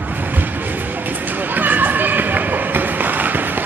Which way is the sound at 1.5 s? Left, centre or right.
Right.